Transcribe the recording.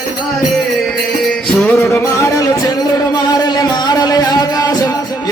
సూర్యుడు మారలి, చంద్రుడు మారలి, మారలి ఆకాశం.